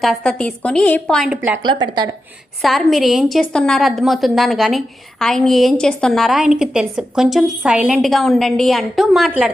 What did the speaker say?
కాస్త తీసుకొని పాయింట్ బ్లాక్లో పెడతాడు. సార్ మీరు ఏం చేస్తున్నారో అర్థమవుతుందా కానీ ఆయన ఏం చేస్తున్నారో ఆయనకి తెలుసు, కొంచెం సైలెంట్గా ఉండండి అంటూ మాట్లాడతాడు.